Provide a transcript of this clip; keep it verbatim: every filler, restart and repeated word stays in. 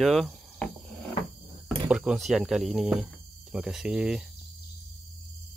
Perkongsian kali ini. Terima kasih.